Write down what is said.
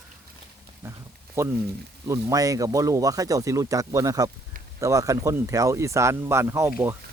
นะครับ คนรุ่นใหม่ก็บ่รู้ว่าเขาเจ้าสิรู้จักบ่นะครับ แต่ว่าคันคนแถวอีสานบ้านเฮาบ่